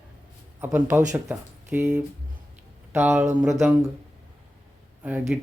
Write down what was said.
आपण पाहू शकता की टाळ, मृदंग.